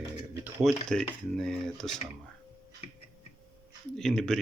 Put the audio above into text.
відходьте і не те саме. І не беріть.